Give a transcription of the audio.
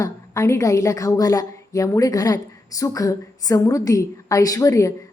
आणि गाईला खाऊ घाला. यामुळे घरात सुख, समृद्धी, ऐश्वर.